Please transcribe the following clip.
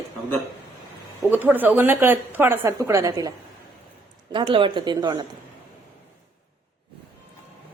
अगोदर. उगं थोडासा, उगं नकळत थोडासा तुकडा द्या तिला. घातलं वाटतं ते तोंडात.